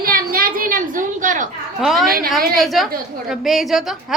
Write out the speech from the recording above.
આમ ન્યા જઈને આમ ઝૂમ કરો. હા, આમ તો જો, બે જો તો.